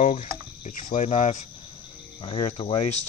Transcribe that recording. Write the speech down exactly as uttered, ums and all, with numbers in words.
Get your fillet knife right here at the waist.